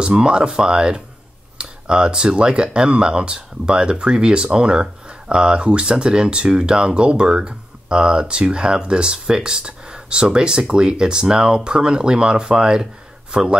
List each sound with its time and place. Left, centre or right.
0.0 s speech: right
1.6 s a sound: right
2.3 s speech: right